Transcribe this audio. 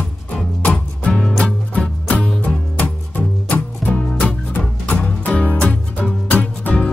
(no speech)